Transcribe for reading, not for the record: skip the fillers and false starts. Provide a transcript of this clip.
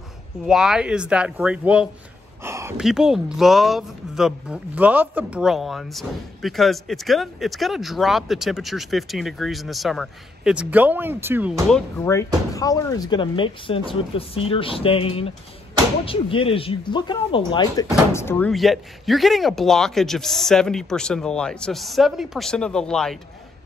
Why is that great? Well, people love the bronze because it's gonna drop the temperatures 15 degrees in the summer. It's going to look great. The color is gonna make sense with the cedar stain. But what you get is you look at all the light that comes through, yet you're getting a blockage of 70% of the light. So 70% of the light